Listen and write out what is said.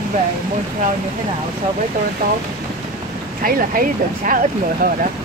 Về Montreal như thế nào so với Toronto? Thấy là thấy đường xá ít người hơn rồi đó.